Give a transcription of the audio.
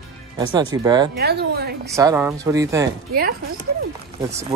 That's not too bad. Another one. Sidearms, what do you think? Yeah, that's good.